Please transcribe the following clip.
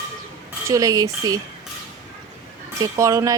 চলে গেছি যে করোনা।